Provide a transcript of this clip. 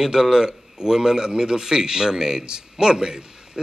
Middle women and middle fish. Mermaids. Mermaid.